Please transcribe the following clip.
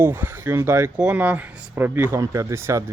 Hyundai Kona з пробігом 52.